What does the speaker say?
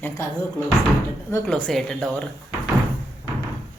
ഞാൻ കതക് ക്ലോസ് ചെയ്തിട്ടുണ്ട്. അത് ക്ലോസ് ചെയ്തിട്ടുണ്ട് ഡോറ്.